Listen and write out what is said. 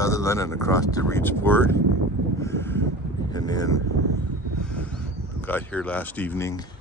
Sutherland and across to Reedsport, and then got here last evening.